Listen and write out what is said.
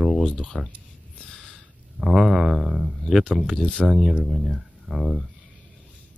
Воздуха. А летом кондиционирование.